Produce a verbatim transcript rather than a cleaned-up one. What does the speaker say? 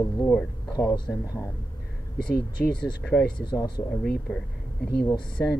Lord calls them home. You see, Jesus Christ is also a reaper, and he will send